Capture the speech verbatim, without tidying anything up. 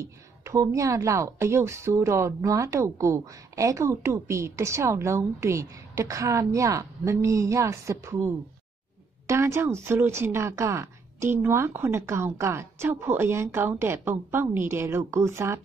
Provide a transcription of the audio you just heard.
ထိုမျှလောက်အရုပ်ဆိုးသောနွားတို့ကို အဲဂုတ္တုပြည်တစ်လျှောက်လုံးတွင် တခါမျှမမြင်ရစဖူး။ဒါကြောင့်ဆိုလိုချင်တာက ဒီနွားခုနှစ်ကောင်က ကြောက်ဖို့အရမ်းကောင်းတဲ့ပုံပေါက်နေတယ်လို့ကိုယ်စား။